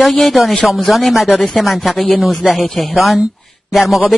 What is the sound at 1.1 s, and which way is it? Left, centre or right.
A man's voice, centre.